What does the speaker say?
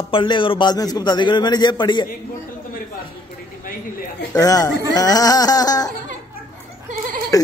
पढ़ ले करो, बाद में इसको बता दे करो मैंने ये पढ़ी है। एक बोतल तो मेरे पास भी पड़ी थी, मैं ही नहीं ले आया। हाँ।